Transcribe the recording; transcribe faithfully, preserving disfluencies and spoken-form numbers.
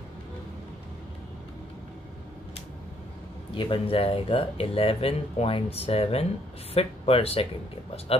ये बन जाएगा eleven point seven feet per second के पास। अब।